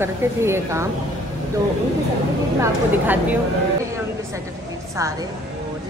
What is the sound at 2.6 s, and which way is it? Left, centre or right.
Speech, centre.